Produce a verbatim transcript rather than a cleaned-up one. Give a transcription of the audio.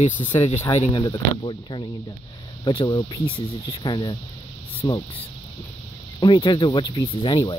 Instead of just hiding under the cardboard and turning into a bunch of little pieces, it just kind of smokes. I mean, it turns into a bunch of pieces anyway.